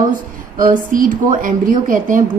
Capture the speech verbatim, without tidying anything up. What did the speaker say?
उस सीड को एम्ब्रियो कहते हैं।